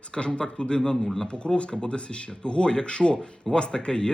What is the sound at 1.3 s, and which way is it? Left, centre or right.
A man's voice, left.